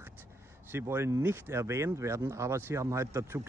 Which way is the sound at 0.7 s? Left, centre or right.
Centre.